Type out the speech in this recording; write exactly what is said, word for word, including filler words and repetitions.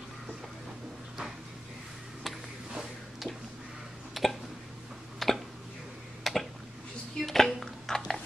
She's puking.